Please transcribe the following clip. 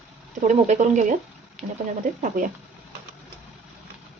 ते थोडे मोकळे करून घेऊयात आणि आपण यामध्ये टाकूया.